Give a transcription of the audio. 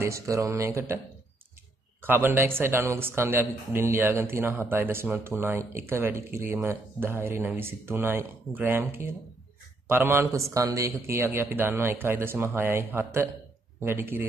ආදේශ කරමු මේකට. Carbon dioxide අණුවක ස්කන්ධය අපි උඩින් ලියාගෙන තියෙනවා 7.31 වැඩි කිරීම 10 ඍණ 23යි ග්‍රෑම් කියලා. පරමාණුක ස්කන්ධ ඒකකයේ අගය අපි දන්නවා 1.67 වැඩි කිරීම.